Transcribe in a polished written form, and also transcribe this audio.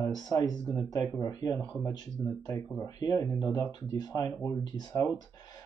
size is going to take over here and how much it's going to take over here. And in order to define all this out,